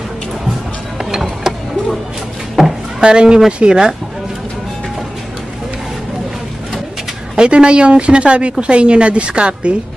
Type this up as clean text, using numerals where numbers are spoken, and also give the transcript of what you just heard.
Para hindi masira. Ay, ito na yung sinasabi ko sa inyo na diskarte.